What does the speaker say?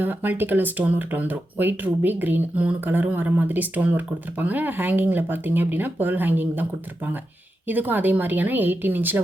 Multi colour stone ஒர்க்கில் வந்துடும். White, Ruby, green மூணு கலரும் வர மாதிரி ஸ்டோன் ஒர்க் கொடுத்துருப்பாங்க. ஹேங்கிங்கில் பார்த்தீங்க அப்படின்னா பேர்ல் ஹேங்கிங் தான் கொடுத்துருப்பாங்க. இதுக்கும் அதே மாதிரியான 18 இன்ச்சில்.